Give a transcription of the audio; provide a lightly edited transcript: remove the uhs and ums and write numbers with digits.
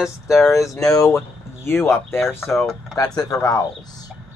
There is no U up there, so that's it for vowels.